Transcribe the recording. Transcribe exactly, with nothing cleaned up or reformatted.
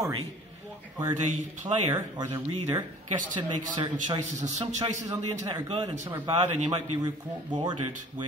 Where the player or the reader gets to make certain choices, and some choices on the internet are good and some are bad, and you might be rewarded with.